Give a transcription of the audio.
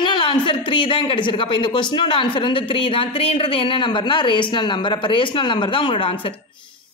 Answer 3 தான் கிடைச்சிருக்கு. அப்போ இந்த கொஸ்டினோட ஆன்சர் வந்து 3 தான். 3ன்றது என்ன நம்பர்னா ரேஷனல் நம்பர். அப்போ ரேஷனல் நம்பர் தான் உங்களோட ஆன்சர்.